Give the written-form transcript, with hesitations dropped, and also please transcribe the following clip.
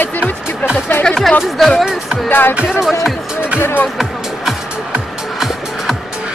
Ручки, прокачайте Прокачайте здоровье свое. Да, в первую очередь, воздухом.